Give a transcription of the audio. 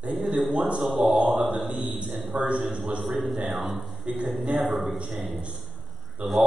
They knew that once a law of the Medes and Persians was written down, it could never be changed. The law